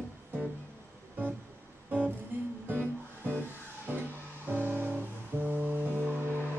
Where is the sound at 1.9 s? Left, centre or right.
Right.